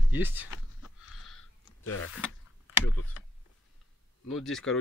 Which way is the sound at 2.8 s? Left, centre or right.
Left.